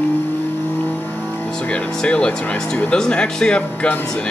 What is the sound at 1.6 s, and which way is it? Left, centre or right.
Speech, centre.